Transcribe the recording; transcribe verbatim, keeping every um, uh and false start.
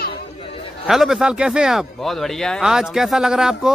Hello विशाल, कैसे हैं आप? बहुत बढ़िया है। आज कैसा लग रहा है आपको?